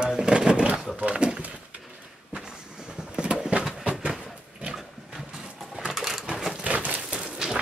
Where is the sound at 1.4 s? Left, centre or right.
Right.